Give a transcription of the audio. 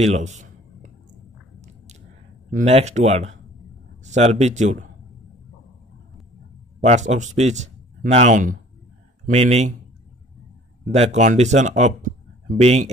Loss. Next word, servitude. Parts of speech, noun. Meaning, the condition of being.